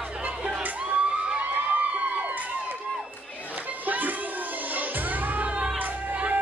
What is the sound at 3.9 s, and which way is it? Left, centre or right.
Children playing, right.